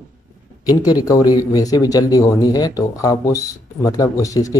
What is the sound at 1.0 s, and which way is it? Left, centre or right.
Speech, centre.